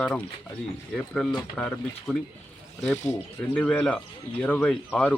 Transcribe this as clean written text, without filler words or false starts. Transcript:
అది ఏప్రిల్లో ప్రారంభించుకుని రేపు 2026.